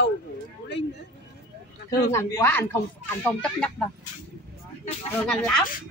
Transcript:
Thương anh quá, anh không chấp nhất đâu. Thương anh lắm.